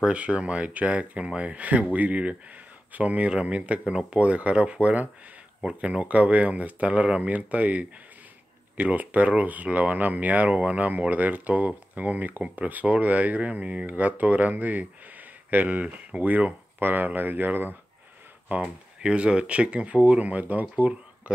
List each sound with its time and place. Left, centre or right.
0.0 s speech: right
18.5 s speech: centre